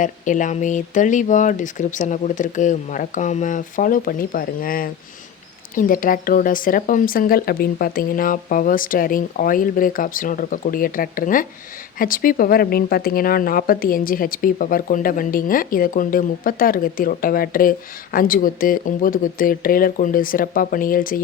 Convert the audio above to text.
எல்லாமே தெளிவாக டிஸ்கிரிப்ஷனில் கொடுத்துருக்கு. மறக்காமல் ஃபாலோ பண்ணி பாருங்கள். இந்த டிராக்டரோட சிறப்பம்சங்கள் அப்படின்னு பார்த்தீங்கன்னா power steering, oil break ஆப்ஷனோட இருக்கக்கூடிய டிராக்டருங்க. ஹெச்பி பவர் அப்படின்னு பார்த்தீங்கன்னா 45 ஹெச்பி பவர் கொண்ட வண்டிங்க. இதை கொண்டு 36 கத்தி ரொட்டவேட்ரு, 5 கொத்து, 9 கொத்து ட்ரெய்லர் கொண்டு சிறப்பாக பணிகள் செய்ய.